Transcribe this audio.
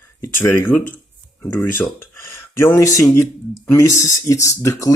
It's very good, the result. The only thing it misses is the